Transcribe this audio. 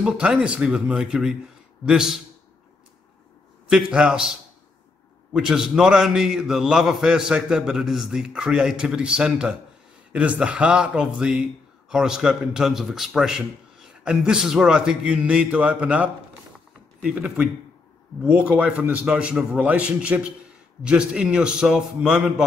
Simultaneously with Mercury, this fifth house, which is not only the love affair sector, but it is the creativity center. It is the heart of the horoscope in terms of expression. And this is where I think you need to open up, even if we walk away from this notion of relationships, just in yourself, moment by